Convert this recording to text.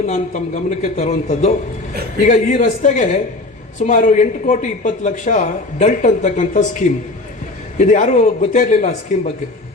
ನಾನು ತಮ್ಮ ಗಮನಕ್ಕೆ ತರುವಂಥದ್ದು. ಈಗ ಈ ರಸ್ತೆಗೆ ಸುಮಾರು 8 ಕೋಟಿ 20 ಲಕ್ಷ ಡಲ್ಟ್ ಅಂತಕ್ಕಂಥ ಸ್ಕೀಮ್ ಇದು. ಯಾರೂ ಗೊತ್ತೇ ಇರಲಿಲ್ಲ ಆ ಸ್ಕೀಮ್ ಬಗ್ಗೆ.